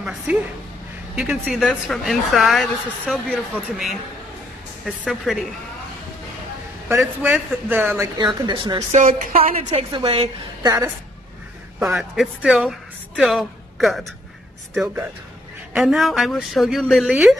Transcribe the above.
See? You can see this from inside. This is so beautiful to me. It's so pretty. But it's with the like air conditioner, so it kind of takes away that, but it's still good. Still good. And now I will show you Lily.